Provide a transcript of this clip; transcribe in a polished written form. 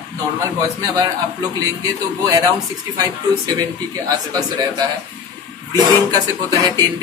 Normal voice में अगर आप लोग लेंगे तो वो अराउंड 65 टू 70 के आसपास रहता है। ब्रीदिंग का सिर्फ होता है 10।